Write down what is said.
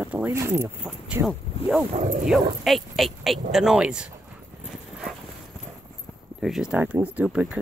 Have to lay down, you fuck. Chill. Yo, yo, hey, hey, hey, the noise. They're just acting stupid.